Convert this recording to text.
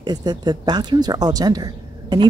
Is that the bathrooms are all gender. And